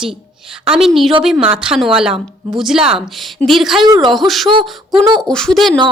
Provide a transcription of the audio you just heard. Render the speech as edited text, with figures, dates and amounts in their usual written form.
আমি নীরবে মাথা নোয়ালাম। বুঝলাম দীর্ঘায়ুর রহস্য কোনো ওষুধে।